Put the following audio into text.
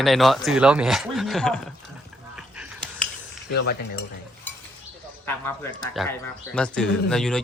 ได้เนาะซื้อแล้วแหม เชื่อว่าจังไหนบ่ไง ตักมาเผื่อตัก อยาก ไข่มาเผื่อ มาซื้อแนวอยู่แนว